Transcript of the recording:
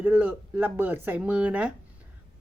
ระเบิดใส่มือนะ